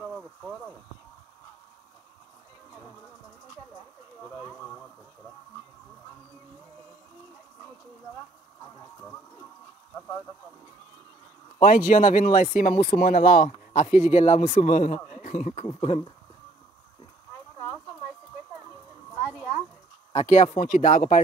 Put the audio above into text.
Logo fora, ó. Tira aí uma, pode tirar. Ó a indiana vindo lá em cima, muçulmana lá, ó. A filha de Guilherme lá, muçulmana. Aqui é a fonte d'água, parece.